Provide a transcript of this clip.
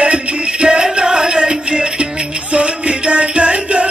Git gel alemci, son gidenler.